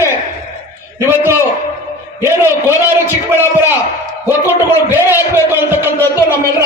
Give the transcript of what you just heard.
ಇವತ್ತು ಏನು ಕೋಲಾರ ಚಿಕ್ಕಬಳ್ಳಾಪುರ ಒಕ್ಕೂಟಗಳು ಬೇರೆ ಆಗಬೇಕು ಅಂತಕ್ಕಂಥದ್ದು ನಮ್ಮೆಲ್ಲರ.